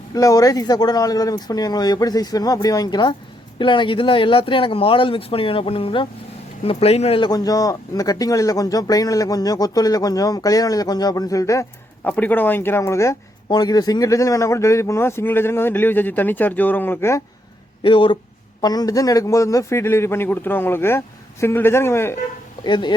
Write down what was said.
இல்லை ஒரே சைஸாக கூட நாலு கலர் மிக்ஸ் பண்ணி வாங்கலாம். எப்படி சைஸ் வேணுமோ அப்படி வாங்கிக்கலாம். இல்லை எனக்கு இதில் எல்லாத்துலேயும் எனக்கு மாடல் மிக்ஸ் பண்ணி வேணும் அப்படிங்கிற, இந்த பிளைன் வளையலில் கொஞ்சம், இந்த கட்டிங் வளையலில் கொஞ்சம், பிளைன் வளையலில் கொஞ்சம், கொத்து வளையலில் கொஞ்சம், கல்யாண வளையலில் கொஞ்சம் அப்படின்னு சொல்லிட்டு அப்படி கூட வாங்கிக்கலாம். உங்களுக்கு இது சிங்கிள் டஜன் வேணால் கூட டெலிவரி பண்ணுவேன். சிங்கிள் டஜனுக்கு வந்து டெலிவரி சார்ஜ் தனி சார்ஜ் வரும் உங்களுக்கு. இது ஒரு 12 டஜன் எடுக்கும்போது வந்து ஃப்ரீ டெலிவரி பண்ணி கொடுத்துருவோம் உங்களுக்கு. Single dozen.